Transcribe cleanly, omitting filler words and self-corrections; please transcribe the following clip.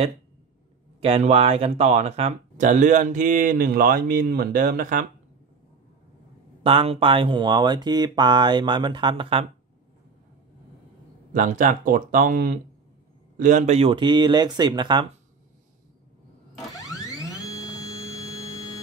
แกน Y กันต่อนะครับ จะเลื่อนที่ 100 มิลเหมือนเดิมนะครับ ตั้งปลายหัวไว้ที่ปลายไม้บรรทัดนะครับ หลังจากกดต้อง เลื่อนไปอยู่ที่เลข 10 นะครับ